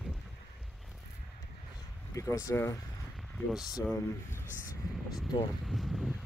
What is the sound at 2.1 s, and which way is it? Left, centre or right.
Speech, left.